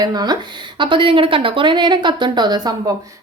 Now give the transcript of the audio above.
എന്നാണ്. അപ്പോൾ അത് നിങ്ങൾ കണ്ടോ, കുറേ നേരം കത്തുണ്ടോ അത് സംഭവം.